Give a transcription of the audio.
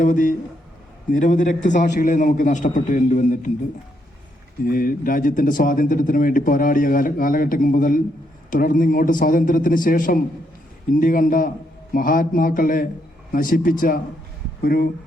നിരവധി നിരവധി രക്തസാക്ഷികളെ നമുക്ക് നഷ്ടപ്പെടേണ്ടി വന്നിട്ടുണ്ട്. ഈ രാജ്യത്തിന്റെ സ്വാതന്ത്ര്യത്തിന് വേണ്ടി പോരാടിയ കാലഘട്ടം മുതൽ തുടർന്ന് ഇങ്ങോട്ട് സ്വാതന്ത്ര്യത്തിന് ശേഷം ഇന്ത്യ കണ്ട മഹാത്മാക്കളെ നശിപ്പിച്ച ഒരു